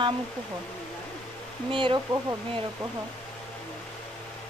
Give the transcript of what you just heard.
मामु को हो? मेरो को हो? मेरो को हो?